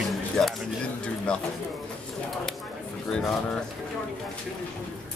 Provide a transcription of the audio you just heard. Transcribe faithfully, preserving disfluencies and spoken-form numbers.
Yes, you didn't do nothing. For great honor.